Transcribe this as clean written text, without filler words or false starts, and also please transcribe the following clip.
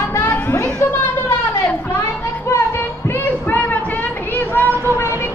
And that's Wing Commander Allen flying inverted. Please wave at him. He's also waving.